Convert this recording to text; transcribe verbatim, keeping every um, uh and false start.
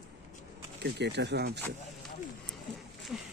Cricketer.